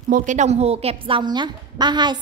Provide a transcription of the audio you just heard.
Một cái đồng hồ kẹp dòng nhá, 32.